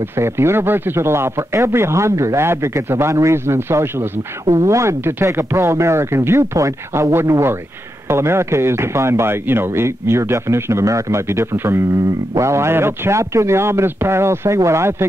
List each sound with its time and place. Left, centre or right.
0.1 s speech: right